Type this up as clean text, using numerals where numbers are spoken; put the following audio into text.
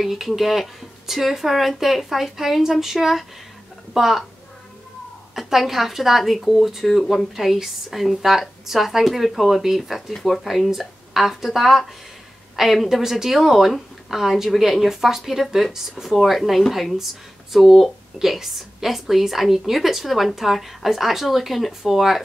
You can get two for around £35, I'm sure, but I think after that they go to one price, and that, so I think they would probably be £54 after that. There was a deal on and you were getting your first pair of boots for £9, so yes, yes please, I need new boots for the winter. I was actually looking for